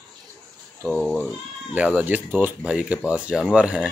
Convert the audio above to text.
तो लिहाजा जिस दोस्त भाई के पास जानवर हैं।